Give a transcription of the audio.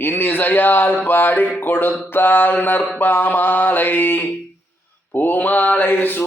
இன்னிசையால் பாடிக் கொடுத்தால் நற்பாமாலை பூமாலை.